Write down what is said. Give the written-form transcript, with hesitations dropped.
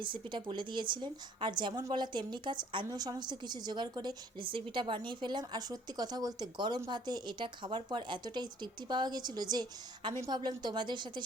রেসিপিটা বলে দিয়েছিলেন, আর যেমন বলা তেমনি কাজ, আমিও সমস্ত কিছু জোগাড় করে রেসিপিটা বানিয়ে ফেললাম। আর সত্যি কথা বলতে গরম ভাতে এটা খাওয়ার পর এতটাই তৃপ্তি পাওয়া গেছিলো যে আমি ভাবলাম তোমাদের সাথে।